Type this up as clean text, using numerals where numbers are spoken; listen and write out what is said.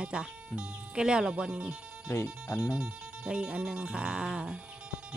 จ้ะ ใกล้แล้วเหรอบ่นี่ ได้อันหนึ่ง ได้อีกอันหนึ่งค่ะ